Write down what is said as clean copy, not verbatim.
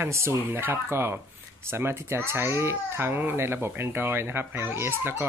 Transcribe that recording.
Zoom นะครับก็สามารถที่จะใช้ทั้งในระบบ Android นะครับ iOS แล้วก็